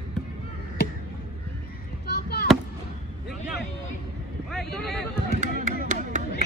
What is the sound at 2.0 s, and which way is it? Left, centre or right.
Children playing, left.